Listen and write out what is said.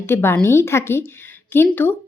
বানিয়েই থাকি, কিন্তু।